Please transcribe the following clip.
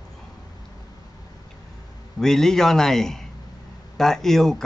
Vì lý do này, ta yêu.